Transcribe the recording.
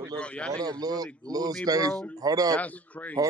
Bro, y'all Hold up, niggas really go with little me, bro. station. Hold up. That's crazy.